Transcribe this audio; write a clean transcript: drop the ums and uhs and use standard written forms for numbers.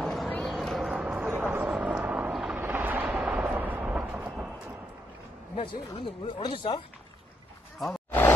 என்னாச்சு? உடஞ்சிச்சா?